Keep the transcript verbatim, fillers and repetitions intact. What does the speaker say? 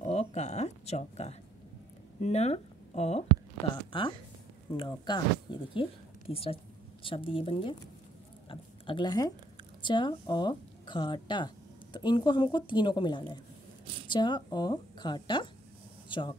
औ का आ चौका, न औ का आ नौका। ये देखिए तीसरा शब्द ये बन गया। अब अगला है च औ ख ट, तो इनको हमको तीनों को मिलाना है। च औ ख ट चौक।